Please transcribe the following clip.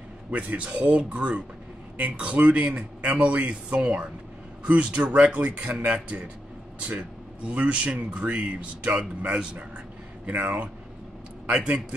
With his whole group, including Emily Thorne, who's directly connected to Lucien Greaves, Doug Mesner. You know, I think